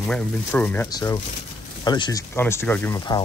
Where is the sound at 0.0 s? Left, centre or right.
Centre.